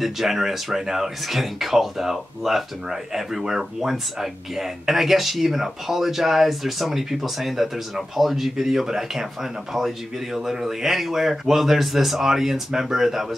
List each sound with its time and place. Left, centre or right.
0.0 s speech: centre